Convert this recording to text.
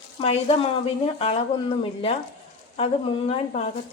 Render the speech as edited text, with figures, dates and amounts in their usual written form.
മൈദ മാവിന് അളവൊന്നുമില്ല, അത് മുങ്ങാൻ പാകത്തിന്.